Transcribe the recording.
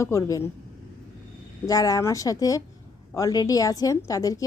করবেন। যারা আমার সাথে অলরেডি আছেন তাদেরকে।